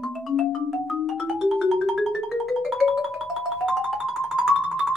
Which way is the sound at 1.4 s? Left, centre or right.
Centre.